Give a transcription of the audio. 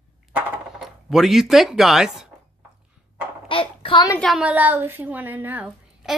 What do you think, guys? Comment down below if you want to know.